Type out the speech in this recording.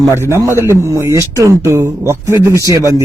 ಮಾಡ್ತೀವಿ. ನಮ್ಮದ್ರಲ್ಲಿ ಎಷ್ಟು ಉಂಟು ವಕ್ಫಿದ್ದು ವಿಷಯ ಬಂದಿದೆ.